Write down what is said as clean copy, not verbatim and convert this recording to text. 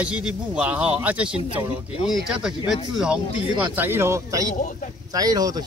开始咧舞啊吼，啊这先做落去，因为这就是欲滞洪地，你看11号，11号就是。